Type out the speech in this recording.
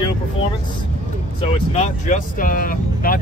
Performance. So it's not just